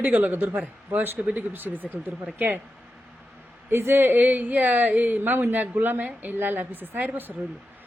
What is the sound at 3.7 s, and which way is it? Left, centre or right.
A woman's voice, right.